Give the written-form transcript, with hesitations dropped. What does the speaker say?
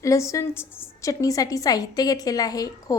लसूण चटणीसाठी साहित्य घेतलेलं आहे.